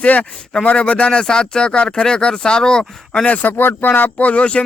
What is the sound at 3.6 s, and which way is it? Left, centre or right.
Speech, left.